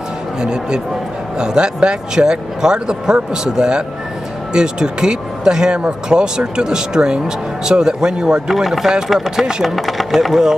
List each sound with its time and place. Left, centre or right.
0.4 s speech: right
8.5 s speech: centre
9.5 s speech: centre
9.8 s speech: centre